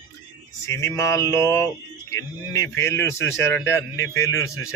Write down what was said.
సినిమాల్లో ఎన్ని ఫెయిల్యూర్స్ చూశారంటే అన్ని ఫెయిల్యూర్స్ చూశారు.